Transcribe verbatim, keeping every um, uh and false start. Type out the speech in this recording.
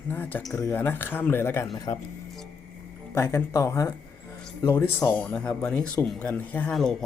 น่าจะเกลือนะข้ามเลยแล้วกันนะครับ ไปกันต่อฮะ roll ที่ สอง นะครับ วันนี้สุ่มกันแค่ ห้า roll พ